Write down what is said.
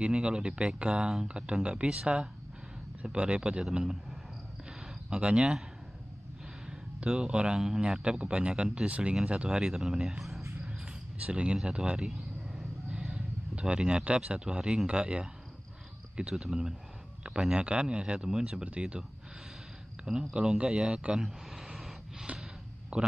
Ini kalau dipegang kadang nggak bisa, serba repot ya teman-teman. Makanya tuh orang nyadap kebanyakan diselingin satu hari teman-teman ya, diselingin satu hari, satu hari nyadap, satu hari enggak ya, begitu teman-teman. Kebanyakan yang saya temuin seperti itu, karena kalau enggak ya kan kurang.